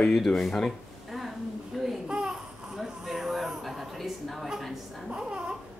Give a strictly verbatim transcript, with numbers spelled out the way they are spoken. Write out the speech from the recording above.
Are you doing, honey? I'm doing not very well, but at least now I can stand.